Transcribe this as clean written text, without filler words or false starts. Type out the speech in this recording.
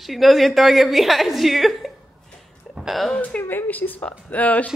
She knows you're throwing it behind you. Oh, okay, maybe she's fine. Oh,